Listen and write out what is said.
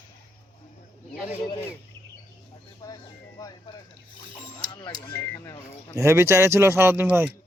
Heavy চারে ছিল সারাদিন ভাই।